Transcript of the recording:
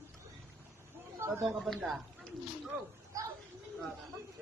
Ito ka banda.